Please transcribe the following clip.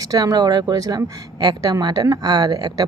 Extra আমরা order করেছিলাম একটা মাটন আর একটা।